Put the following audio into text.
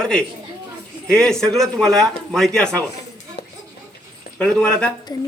बरं का? हे सगळं तुम्हाला माहिती असावं. कळलं तुम्हाला आता?